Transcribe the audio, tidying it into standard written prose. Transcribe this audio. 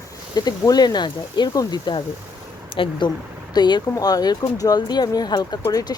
যাতে গলে না যায়, এরকম দিতে হবে একদম। তো এরকম এরকম জল দিয়ে আমি হালকা করে এটা।